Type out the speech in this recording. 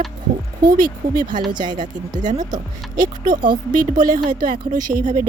খুবই খুবই ভালো জায়গা কিন্তু, জানো তো। একটু অফবিট বলে হয়তো এখনও সেইভাবে।